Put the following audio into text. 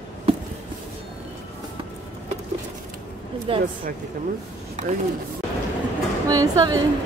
بس. هكا كمان. المهم صافي.